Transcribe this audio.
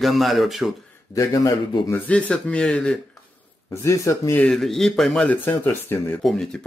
Диагональ вообще, вот, диагональ удобно. Здесь отмерили, здесь отмерили и поймали центр стены. Помните,